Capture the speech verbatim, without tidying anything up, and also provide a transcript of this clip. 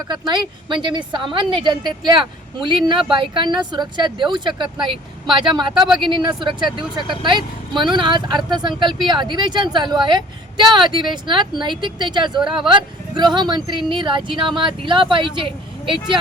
शकत नाही म्हणजे मी सामान्य जनतेतल्या मुलींना, बायकांना सुरक्षा देऊ शकत नाही, माझ्या माता भगिनींना सुरक्षा देऊ शकत नाहीत. म्हणून आज अर्थसंकल्पीय अधिवेशन चालू आहे. त्या अधिवेशनात नैतिकतेच्या जोरावर गृहमंत्रींनी राजीनामा दिला पाहिजे याची.